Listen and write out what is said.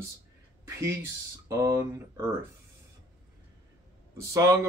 Peace on Earth. The Song